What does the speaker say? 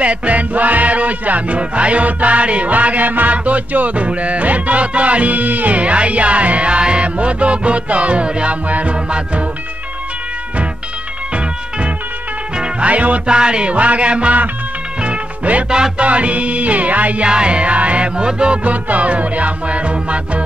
Ndwaerũ chamio kayũtarĩ wagema tũcũthure wĩtũtori aiae ae mũthũngũ to ũrĩa mwerũ matũ. Kayũtarĩ wagema wĩtotori aiae ae mũthũngũ to ũrĩa mwerũ matũ.